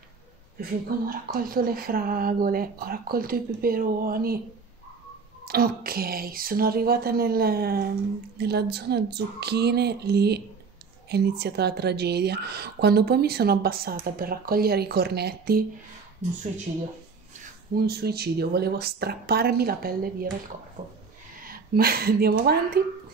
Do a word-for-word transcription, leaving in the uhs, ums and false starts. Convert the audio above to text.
E fin quando ho raccolto le fragole, ho raccolto i peperoni. Ok, sono arrivata nel, nella zona zucchine, lì è iniziata la tragedia. Quando poi mi sono abbassata per raccogliere i cornetti, un suicidio, un suicidio, volevo strapparmi la pelle via dal corpo. Ma andiamo avanti.